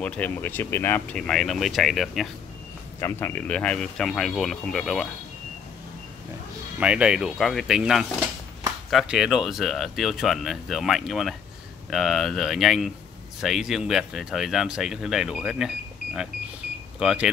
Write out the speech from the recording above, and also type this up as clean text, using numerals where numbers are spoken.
Mua thêm một cái chiếc biến áp thì máy nó mới chạy được nhé. Cắm thẳng điện lưới 220V là không được đâu ạ. Đấy. Máy đầy đủ các cái tính năng, các chế độ rửa tiêu chuẩn này, rửa mạnh các bạn này, rửa nhanh, sấy riêng biệt, rồi thời gian sấy các thứ đầy đủ hết nhé. Đấy. Có chế.